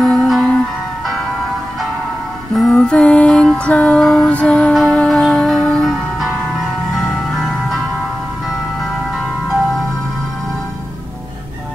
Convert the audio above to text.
Moving closer.